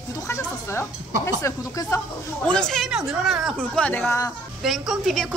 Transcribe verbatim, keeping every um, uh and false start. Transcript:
구독하셨었어요? 했어요? 구독했어? 오늘 세 명 늘어나나 볼 거야 내가. 맹꽁티비의.